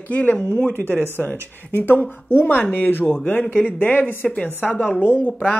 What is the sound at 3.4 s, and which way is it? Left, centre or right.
Speech, left.